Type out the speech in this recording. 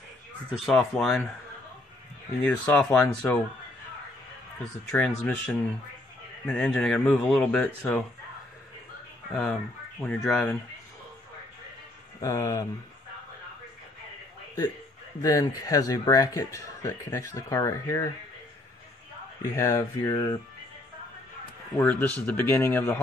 This is the soft line. You need a soft line so because the transmission and engine are going to move a little bit, so when you're driving. It then has a bracket that connects to the car right here. You have your, where this is the beginning of the